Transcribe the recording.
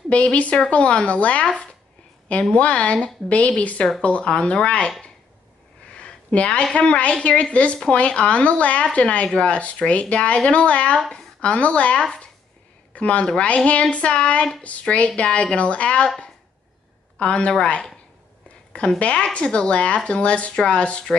baby circle on the left and one baby circle on the right. Now I come right here at this point on the left and I draw a straight diagonal out on the left. Come on the right hand side, straight diagonal out on the right. Come back to the left and let's draw a straight